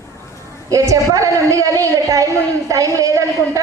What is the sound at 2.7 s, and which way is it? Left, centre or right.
Speech, right.